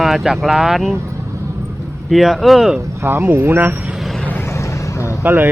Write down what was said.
มาจากร้าน เฮียเออร์ขาหมูนะ ก็เลย